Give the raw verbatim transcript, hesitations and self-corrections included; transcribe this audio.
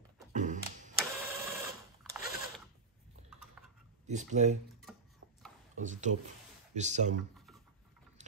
Display on the top with some.